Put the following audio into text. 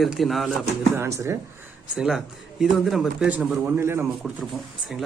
1004 அப்படிங்கிறது ஆன்சரு. சரிங்களா? இது வந்து நம்ம பேஜ் நம்பர் 1ல நம்ம கொடுத்துருப்போம். சரிங்களா?